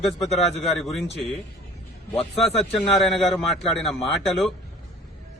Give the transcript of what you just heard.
గజపతిరాజు గారి గురించి బొత్స సత్యనారాయణ గారు మాట్లాడిన మాటలు.